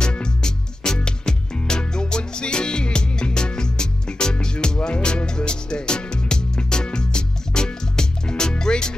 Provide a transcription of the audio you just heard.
No one seems to understand. Great.